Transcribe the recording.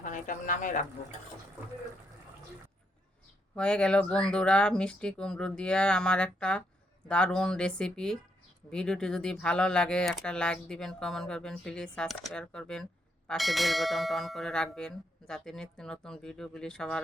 এখন এটা আমি নামিয়ে রাখবো। হয়ে গেল বন্ধুরা মিষ্টি কুমড়ো দিয়ে আমার একটা দারুণ রেসিপি। ভিডিওটি যদি ভালো লাগে একটা লাইক দিবেন, কমেন্ট করবেন, প্লিজ সাবস্ক্রাইব করবেন, পাশে বেল বাটনটা অন করে রাখবেন যাতে নিত্য নতুন ভিডিওগুলি সবার।